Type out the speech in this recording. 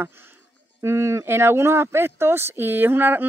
En algunos aspectos, y es una